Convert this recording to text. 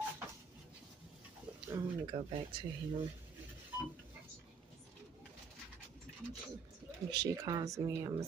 I want to go back to him. If she calls me, I'm gonna.